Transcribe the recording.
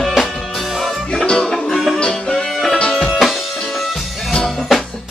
Of you.